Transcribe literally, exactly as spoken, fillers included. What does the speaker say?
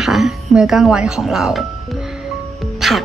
ค่ะมื้อกลางวันของเรา ผัก